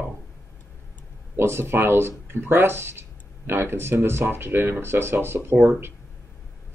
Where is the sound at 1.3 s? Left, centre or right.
Right.